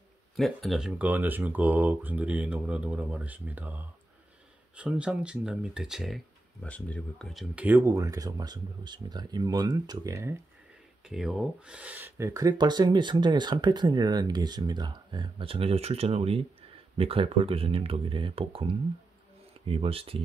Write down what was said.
네, 안녕하십니까. 안녕하십니까. 고생들이 너무나 너무나 많으십니다. 손상 진단 및 대책 말씀드리고 있고요. 지금 개요 부분을 계속 말씀드리고 있습니다. 입문 쪽에 개요. 네, crack 발생 및 성장의 3패턴이라는 게 있습니다. 네, 마찬가지로 출제는 우리 미카엘 폴 교수님, 독일의 보쿰 University.